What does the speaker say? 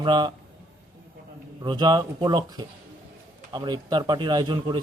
আমরা রোজা উপলক্ষে আমরা ইফতার পার্টির আয়োজন করেছি।